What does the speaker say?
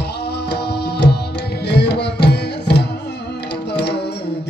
देवते संत.